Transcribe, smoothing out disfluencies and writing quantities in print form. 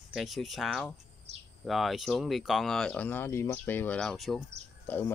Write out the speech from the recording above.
Cây số 6. Rồi xuống đi con ơi, ở nó đi mất tiêu rồi đâu, xuống. Tự mình.